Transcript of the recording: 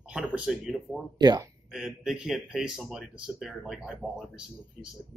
100% uniform. Yeah. And they can't pay somebody to sit there and like eyeball every single piece like